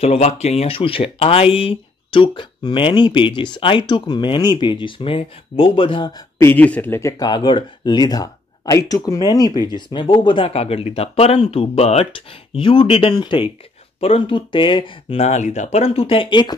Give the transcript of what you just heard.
ચલો, વાક્ય અહીંયા શું છે? I took many pages. I took many pages. મેં બહુ બધા પેજીસ એટલે કે કાગળ લીધા. I took many pages. મેં બહુ બધા કાગળ લીધા, પરંતુ, but you didn't take, પરંતુ તે ના લીધા, પરંતુ તે એક.